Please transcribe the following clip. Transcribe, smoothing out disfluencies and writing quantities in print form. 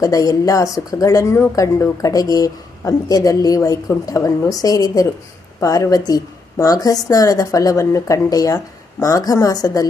ಎಲ್ಲ ಸುಖಗಳನ್ನೂ ಕಂಡು ಕಡೆಗೆ ಅಂತ್ಯದಲ್ಲಿ ವೈಕುಂಠವನ್ನು ಸೇರಿದರು. ಪಾರ್ವತಿ, ಮಾಘಸ್ನಾನದ ಫಲವನ್ನು ಕಂಡೆಯ? ಮಾಘ ಮಾಸದಲ್ಲಿ.